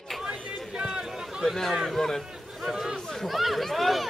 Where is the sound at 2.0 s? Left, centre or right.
Centre.